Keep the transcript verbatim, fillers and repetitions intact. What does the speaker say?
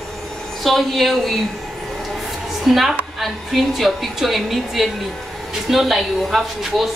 So here we snap and print your picture immediately. It's not like you have to go.